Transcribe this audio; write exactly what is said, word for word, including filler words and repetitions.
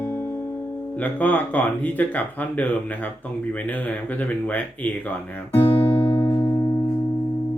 แล้วก็ก่อนที่จะกลับท่อนเดิมนะครับ ตรง B minor นะครับก็จะเป็นแวะ A ก่อนนะครับ